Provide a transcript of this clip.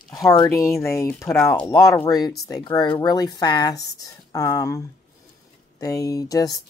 hardy. They put out a lot of roots. They grow really fast. They just